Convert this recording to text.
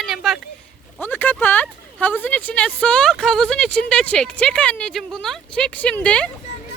Annem bak. Onu kapat. Havuzun içine sok. Havuzun içinde çek. Çek anneciğim bunu. Çek şimdi.